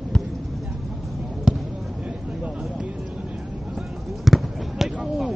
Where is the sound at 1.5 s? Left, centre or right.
Centre.